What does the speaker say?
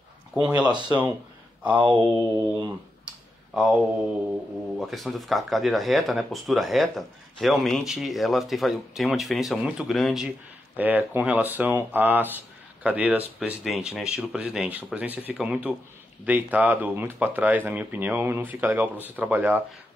Com relação a questão de ficar a cadeira reta, né, postura reta, realmente ela tem uma diferença muito grande com relação às cadeiras presidente, né, estilo presidente. Então, o presidente você fica muito deitado, muito para trás, na minha opinião, e não fica legal para você trabalhar.